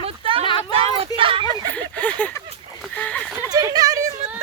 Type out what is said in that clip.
ಚಿನ್ನಾರಿ.